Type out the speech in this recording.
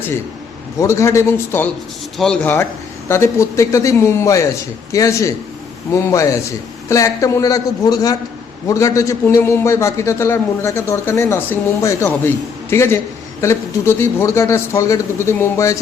আছে ভোরঘাট এবং স্থলঘাট, তাতে প্রত্যেকটাতেই মুম্বাই আছে। কে আছে? মুম্বাই আছে। তাহলে একটা মনে রাখো ভোরঘাট, ভোরঘাট হচ্ছে পুনে মুম্বাই, বাকিটা তাহলে আর মনে রাখার দরকার নেই, নাসিক মুম্বাই এটা হবেই, ঠিক আছে। তাহলে দুটোতেই ভোরঘাট আর স্থলঘাট দুটোতেই মুম্বাই আছে।